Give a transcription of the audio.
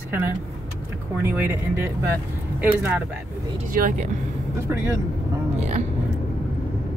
It's kind of a corny way to end it, but it was not a bad movie. Did you like it? It's pretty good. I don't know. Yeah.